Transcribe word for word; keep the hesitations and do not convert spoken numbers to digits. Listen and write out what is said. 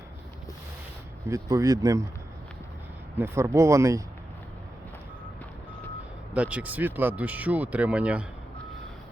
Відповідним не фарбований. Датчик світла, дощу, утримання.